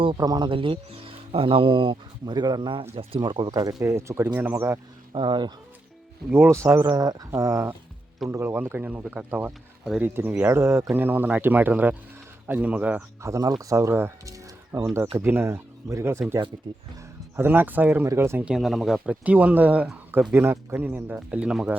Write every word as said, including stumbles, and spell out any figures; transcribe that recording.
ಪ್ರಮಾಣದಲ್ಲಿ ನಾವು ಮರಿಗಳನ್ನು ಜಾಸ್ತಿ ಮಾಡ್ಕೋಬೇಕಾಗತ್ತೆ. ಹೆಚ್ಚು ಕಡಿಮೆ ನಮಗೆ ಏಳು ಸಾವಿರ ತುಂಡುಗಳು ಒಂದು ಕಣ್ಣಿನ ಬೇಕಾಗ್ತವೆ. ಅದೇ ರೀತಿ ನೀವು ಎರಡು ಕಣ್ಣಿನ ಒಂದು ನಾಟಿ ಮಾಡಿರಂದ್ರೆ ಅಲ್ಲಿ ನಿಮಗೆ ಹದಿನಾಲ್ಕು ಸಾವಿರ ಒಂದು ಕಬ್ಬಿನ ಮರಿಗಳ ಸಂಖ್ಯೆ ಆಗ್ತೈತಿ. ಹದಿನಾಲ್ಕು ಸಾವಿರ ಮರಿಗಳ ಸಂಖ್ಯೆಯಿಂದ ನಮಗೆ ಪ್ರತಿಯೊಂದು ಕಬ್ಬಿನ ಕಣ್ಣಿನಿಂದ ಅಲ್ಲಿ ನಮಗೆ.